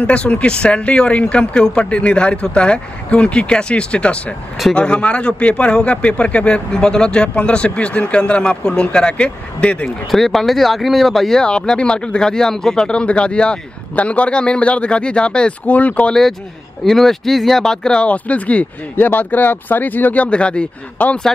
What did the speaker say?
उनकी सैलरी और इनकम के ऊपर निर्धारित होता है कि उनकी कैसी स्टेटस है। और हमारा जो पेपर होगा, पेपर के बदौलत जो है 15 से 20 दिन के अंदर हम आपको लोन करा के दे देंगे। चलिए पांडे जी, आखिरी में ये बताइए, आपने अभी मार्केट दिखा दिया हमको, पेट्रोल दिखा दिया, दनकौर का मेन बाजार दिखा दिया, जहाँ पे school, college, universities, या बात करें हॉस्पिटल्स की, या बात करें आप सारी चीज़ों की हम दिखा दी। अब हम।